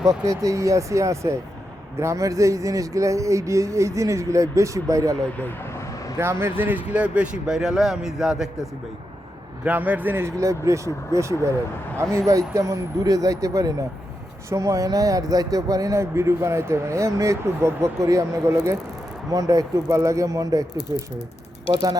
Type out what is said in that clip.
প্রকৃতি ইয়াসি আছে, গ্রামের যে এই জিনিসগুলো, এই জিনিসগুলো বেশি ভাইরাল হয় ভাই। গ্রামের জিনিসগুলো বেশি ভাইরাল হয়, আমি যা দেখতেছি ভাই, গ্রামের জিনিসগুলো বেশি বেশি ভাইরাল হয়। আমি ভাই তেমন দূরে যাইতে পারি না, সময় নাই আর যাইতে পারি না, ভিডিও বানাইতে পারি না। এমনি একটু বক বক করি আপনাগুলোকে, মনটা একটু ভালো লাগে, মনটা একটু ফ্রেশ হয়। কথা না।